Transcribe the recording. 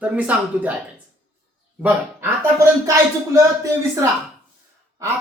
तर मी सांगतो ते ऐकायचं. बघा, आतापर्यंत काय चुकलं ते विसरा.